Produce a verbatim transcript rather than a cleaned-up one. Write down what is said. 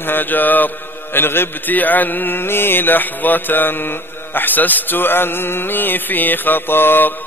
هجر. إن غبت عني لحظة أحسست أني في خطر.